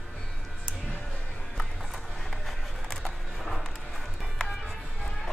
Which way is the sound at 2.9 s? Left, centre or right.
Centre.